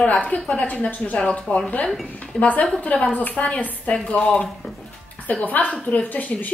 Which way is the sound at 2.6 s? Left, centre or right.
Left.